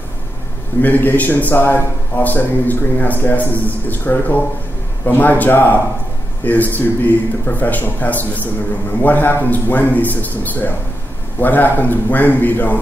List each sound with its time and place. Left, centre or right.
0.8 s a man's voice: left